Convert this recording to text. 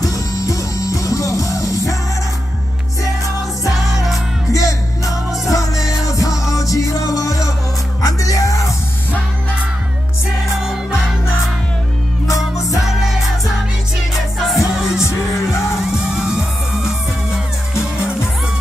불러. 사랑 새로운 사랑 그게 너무 설레어서 어지러워요. 안 들려요? 만나 새로운 만나 너무 설레어서 미치겠어요. 소리 질러.